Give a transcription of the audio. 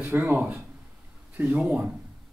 Synger os til jorden.